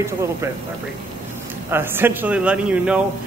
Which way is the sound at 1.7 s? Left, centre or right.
Centre.